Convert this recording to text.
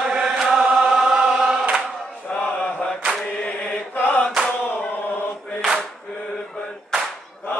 गया। शाह के कांधों पे अकबर।